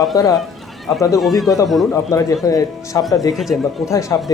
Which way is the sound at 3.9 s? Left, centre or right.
Left.